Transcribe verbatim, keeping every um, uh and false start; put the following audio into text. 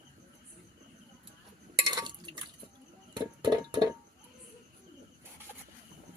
(no speech)